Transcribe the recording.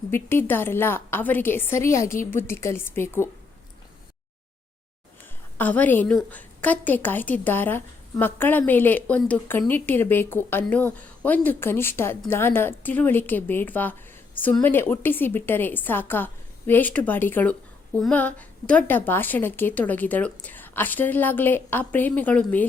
ಬಿಟ್ಟಿದ್ದಾರಲ್ಲ, ಅವರಿಗೆ ಸರಿಯಾಗಿ ಬುದ್ಧಿ ಕಲಿಸಬೇಕು. ಅವರೇನು ಕತ್ತೆ ಕಾಯ್ತಿದ್ದಾರಾ? ಮಕ್ಕಳ ಮೇಲೆ ಒಂದು ಕಣ್ಣಿಟ್ಟಿರಬೇಕು ಅನ್ನೋ ಒಂದು ಕನಿಷ್ಠ ಜ್ಞಾನ ತಿಳುವಳಿಕೆ ಬೇಡ್ವಾ? ಸುಮ್ಮನೆ ಹುಟ್ಟಿಸಿ ಬಿಟ್ಟರೆ ಸಾಕಾ? ವೇಸ್ಟ್ ಬಾಡಿಗಳು. ಉಮಾ ದೊಡ್ಡ ಭಾಷಣಕ್ಕೆ ತೊಡಗಿದಳು. ಅಷ್ಟರಲ್ಲಾಗಲೇ ಆ ಪ್ರೇಮಿಗಳು ಮೇಲೆ.